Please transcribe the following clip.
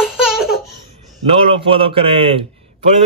No lo puedo creer. Pero